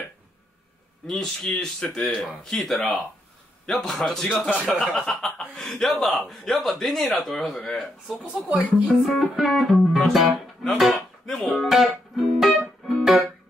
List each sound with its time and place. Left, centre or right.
1.0 s speech: centre
8.5 s speech: right
9.0 s speech: centre
9.8 s music: centre
10.8 s a sound: centre
11.4 s speech: centre
12.2 s music: centre